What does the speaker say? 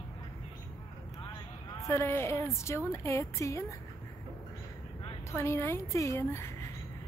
Today is June 18, 2019.